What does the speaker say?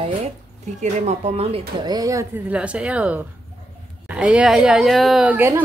Dikirim apa mang dik doke, ayo didelok sik yo. Ayo ayo ayo, gene.